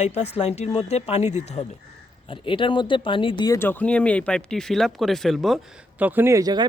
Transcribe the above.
Bypass লাইনটির মধ্যে পানি দিতে হবে। আর এটার মধ্যে পানি দিয়ে যখনই আমি এই পাইপটি ফিল আপ করে ফেলবো, তখনই এই জায়গায়।